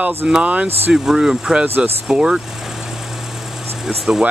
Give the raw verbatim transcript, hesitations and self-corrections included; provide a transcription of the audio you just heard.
two thousand nine Subaru Impreza Sport. It's the